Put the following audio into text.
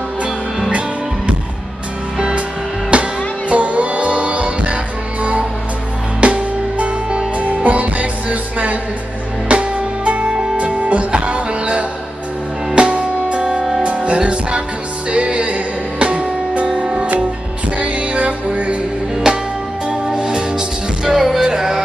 Oh, never more. What makes this man without a love that is I can stand you? Dream of ways to throw it out.